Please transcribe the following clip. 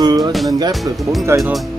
Hư cho nên ghép được có 4 cây thôi.